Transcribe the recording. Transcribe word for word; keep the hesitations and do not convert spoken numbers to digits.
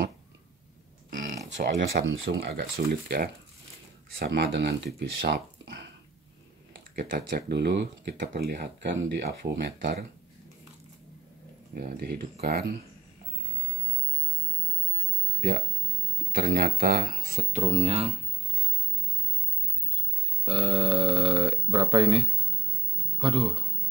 Soalnya Samsung agak sulit ya, sama dengan T V Sharp. Kita cek dulu, kita perlihatkan di avometer. Ya, dihidupkan. Ya, ternyata setrumnya eh, berapa ini? Aduh.